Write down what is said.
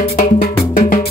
(no speech)